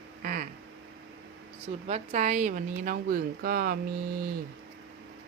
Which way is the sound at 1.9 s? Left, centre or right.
Right.